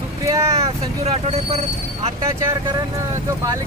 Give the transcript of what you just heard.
सुप्रिया संजू राठोडे पर अत्याचार करन जो बाल।